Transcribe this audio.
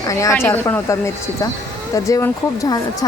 आणि आचार पण होता मिरचीचा. तर जेवण खूप छान.